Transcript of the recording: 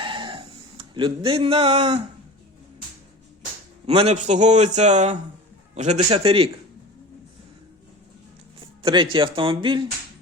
Людина у мене обслуговується вже 10-й рік. Третій автомобіль.